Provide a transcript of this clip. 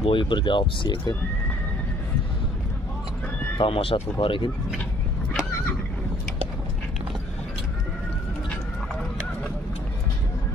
Бойы 1,62. Тамаша тұлпар екен.